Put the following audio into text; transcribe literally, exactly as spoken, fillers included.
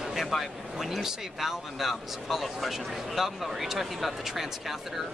And by when you say valve in valve, it's a follow-up question. Valve in valve, are you talking about the transcatheter?